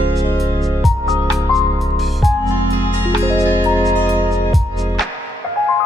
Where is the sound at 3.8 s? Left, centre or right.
Centre.